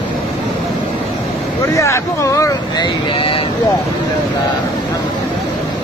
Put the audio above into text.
Waryaa ku qabo.